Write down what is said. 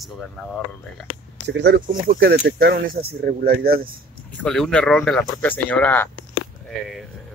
Gobernador Vega. Secretario, ¿cómo fue que detectaron esas irregularidades? Híjole, un error de la propia señora.